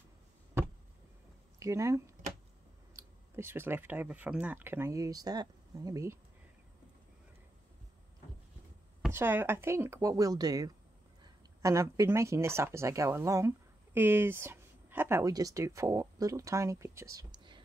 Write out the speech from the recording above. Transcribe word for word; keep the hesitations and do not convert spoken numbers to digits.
You know, this was left over from that. Can I use that? Maybe. So I think what we'll do, and I've been making this up as I go along, is how about we just do four little tiny pictures.